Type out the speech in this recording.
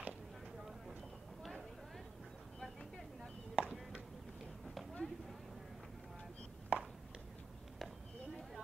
Well, I think there's enough.